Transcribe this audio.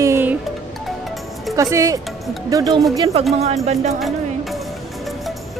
Kasi dudumog yan pag mga bandang ano eh.